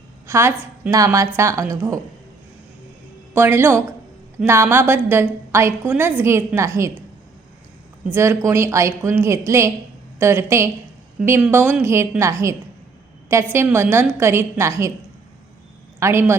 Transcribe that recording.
हाच नामाचा अनुभव. पण लोक नामाबद्दल ऐकूनच घेत नाहीत. जर कोणी ऐकून घेतले तर ते बिंबवून घेत नाहीत, त्याचे मनन करीत नाहीत. आणि.